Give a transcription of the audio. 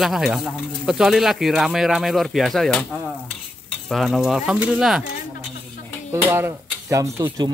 Lah ya. Alhamdulillah. Kecuali lagi rame-rame luar biasa ya. Subhanallah, alhamdulillah. Keluar jam 7.